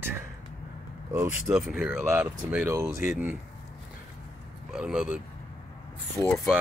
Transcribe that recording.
Of stuff in here, a lot of tomatoes hidden. About another 4 or 5.